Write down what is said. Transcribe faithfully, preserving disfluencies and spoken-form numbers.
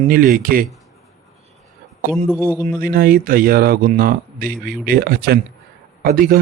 മുന്നിലേക്ക് കൊണ്ടുപോകുന്നതിനായി തയ്യാറാകുന്ന ദേവിയുടെ അച്ഛൻ അധിക.